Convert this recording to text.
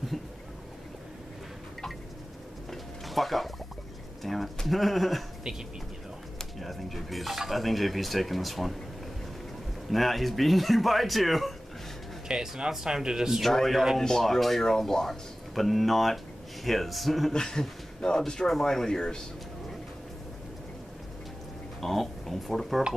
Fuck up. Damn it. I think he beat me though. Yeah, I think JP's taking this one. Nah, he's beating you by 2. Okay, so now it's time to destroy your own blocks. Destroy your own blocks. But not his. No, destroy mine with yours. Oh, going for the purple.